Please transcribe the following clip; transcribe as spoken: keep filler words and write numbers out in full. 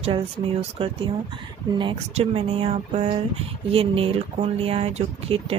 Styles में use करती हूँ। नेक्स्ट मैंने यहाँ पर ये नेल कोन लिया है जो कि।